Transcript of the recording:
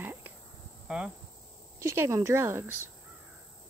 Huh? Just gave them drugs.